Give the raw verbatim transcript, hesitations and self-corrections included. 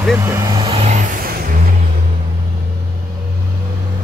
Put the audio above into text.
Vente.